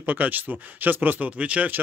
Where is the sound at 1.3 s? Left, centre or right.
Right.